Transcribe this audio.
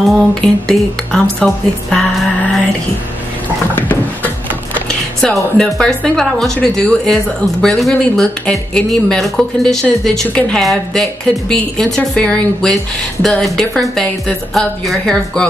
Long and thick. I'm so excited. So the first thing that I want you to do is really, really look at any medical conditions that you can have that could be interfering with the different phases of your hair growth.